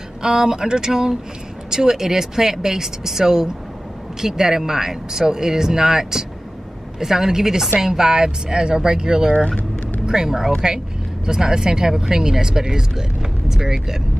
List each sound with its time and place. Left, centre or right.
0.2 s speech: right